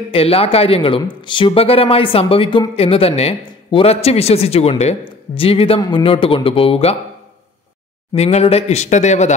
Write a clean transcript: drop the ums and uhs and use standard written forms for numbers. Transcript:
എല്ലാ കാര്യങ്ങളും ശുഭകരമായി സംഭവിക്കും എന്ന് തന്നെ ഉറച്ചു വിശ്വസിച്ചുകൊണ്ട് ജീവിതം മുന്നോട്ട് കൊണ്ടുപോവുക. നിങ്ങളുടെ ഇഷ്ടദേവത.